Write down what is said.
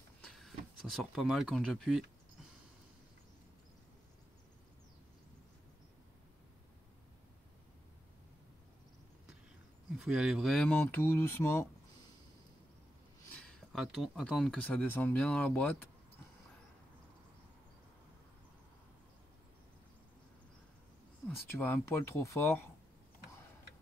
Ça sort pas mal quand j'appuie. Il faut y aller vraiment tout doucement. Attendre que ça descende bien dans la boîte. Si tu vas un poil trop fort,